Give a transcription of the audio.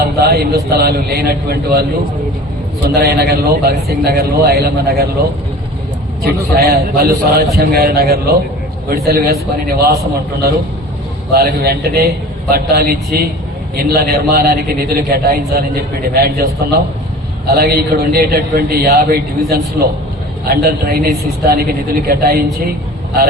అంతా ఇల్లు స్థలాలు లేనటువంటి వాళ్ళు సుందరయ్య నగర్లో, భగత్ సింగ్ నగర్లో, ఐలమ్మ నగర్లో, మల్లు స్వరాజ్యం గారి నగర్లో గుడిసెలు వేసుకొని నివాసం ఉంటున్నారు. వాళ్ళకి వెంటనే పట్టాలు ఇచ్చి ఇండ్ల నిర్మాణానికి నిధులు కేటాయించాలని చెప్పి డిమాండ్ చేస్తున్నాం. అలాగే ఇక్కడ ఉండేటటువంటి 50 డివిజన్స్ లో అండర్ డ్రైనేజ్ సిస్టానికి నిధులు కేటాయించి ఆ